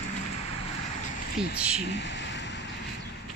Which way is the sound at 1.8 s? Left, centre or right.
Left.